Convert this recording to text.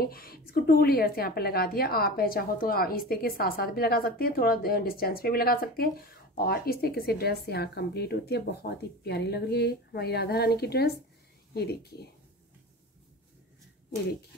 इसको 2 लेयर्स यहाँ पर लगा दिया। आप चाहो तो इस तरीके के साथ साथ भी लगा सकते हैं, थोड़ा डिस्टेंस पे भी लगा सकते हैं। और इस तरीके से ड्रेस यहाँ कंप्लीट होती है। बहुत ही प्यारी लग रही है हमारी राधा रानी की ड्रेस। ये देखिए, ये देखिए।